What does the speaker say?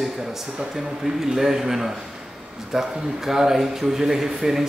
Cara, você tá tendo um privilégio, menor, de estar com um cara aí que hoje ele é referência.